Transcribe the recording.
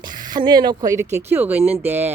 다 내놓고 이렇게 키우고 있는데.